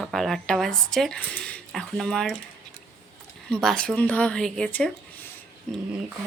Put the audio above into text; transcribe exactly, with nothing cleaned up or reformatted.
সকাল আটটা বাজছে। এখন আমার বাসন ধোয়া হয়ে গেছে।